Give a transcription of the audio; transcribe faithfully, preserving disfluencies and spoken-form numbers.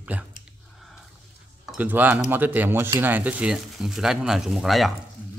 Cơn thua nó mau tới tiền mua xí này tới chị chỉ lấy thằng này dùng một cái à.